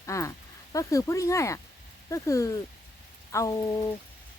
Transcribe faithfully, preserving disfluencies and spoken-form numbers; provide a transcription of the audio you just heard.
อ่า ก็คือพูดง่ายๆอ่ะ ก็คือ เอา